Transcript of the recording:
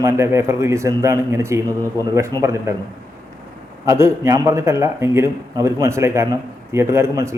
Wafer release എന്താണ് ഇങ്ങനെ ചെയ്യുന്നത് എന്നൊക്കെ പറഞ്ഞൊരു വിഷമം പറഞ്ഞിട്ടുണ്ടായിരുന്നു. അത് ഞാൻ പറഞ്ഞിട്ടല്ല, എങ്കിലും അവർക്ക് മനസ്സിലായി. കാരണം തിയേറ്ററുകാർക്ക് മനസ്സിലായി.